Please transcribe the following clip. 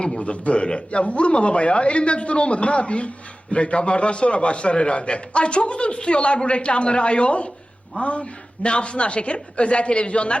Burada böyle. Ya vurma baba ya. Elimden tutan olmadı, ne yapayım? Reklamlardan sonra başlar herhalde. Ay çok uzun tutuyorlar bu reklamları ayol. Aman. Ne yapsınlar şekerim? Özel televizyonlar.